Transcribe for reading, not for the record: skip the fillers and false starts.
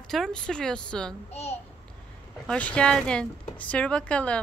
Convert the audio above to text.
Traktör mü sürüyorsun? Evet. Hoş geldin. Sür bakalım.